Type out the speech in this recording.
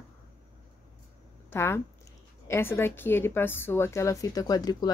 Tá? Essa daqui ele passou aquela fita quadriculada.